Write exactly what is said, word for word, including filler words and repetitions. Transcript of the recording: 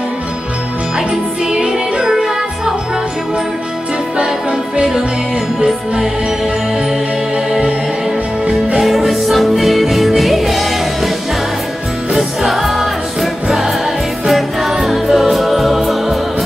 I can see it in your eyes how proud you were to fight for freedom in this land. There was something in the air that night. The stars were bright, Fernando.